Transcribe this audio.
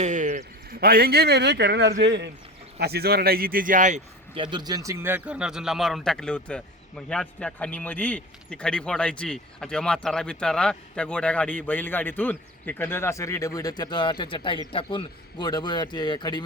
आएंगे मेरे करण अर्जुन, अशी जोरडायची त्याची आई. त्या दुर्जन सिंगनं करण अर्जुनला मारून टाकलं होतं. मग ह्याच त्या खाणीमध्ये ती खडी फोडायची आणि त्या म्हातारा बितारा त्या गोड्या गाडी बैलगाडीतून ते कणत असं रेडं बिडं त्या त्यांच्या टायलीत टाकून गोडं ते खडी.